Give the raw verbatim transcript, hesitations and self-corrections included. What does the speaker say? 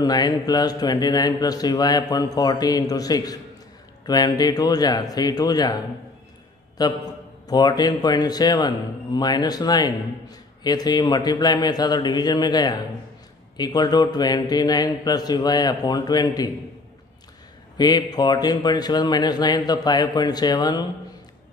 Nine plus twenty nine plus three y upon forty into six. Twenty two जा, three to जा, तो fourteen point seven minus nine, ये three multiply में था तो division में गया, equal to twenty nine plus three y upon twenty. फिर fourteen point seven minus nine तो five point seven.